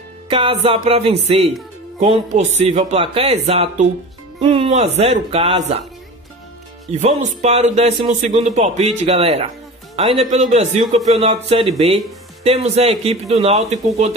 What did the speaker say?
Casa para vencer, com um possível placar exato 1-0 Casa. E vamos para o 12º palpite, galera. Ainda pelo Brasil, Campeonato Série B, temos a equipe do Náutico contra